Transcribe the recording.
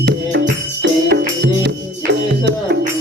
చిందించెదము.